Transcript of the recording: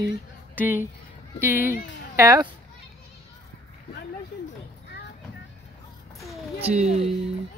D E F G.